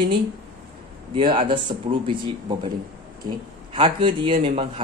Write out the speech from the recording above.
Ini dia ada 10 biji ball bearing. Okay. Harga dia memang.